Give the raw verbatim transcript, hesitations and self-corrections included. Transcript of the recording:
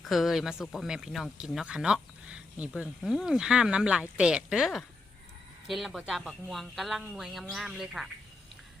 เคยมาสู่พ่อแม่พี่น้องกินเนาะค่ะเนาะ นี่เบิ่งอื้อห้ามน้ำลายแตกเด้อ เห็นแล้วบ่จ้าบักม่วงกำลังหน่วยงามๆเลยค่ะ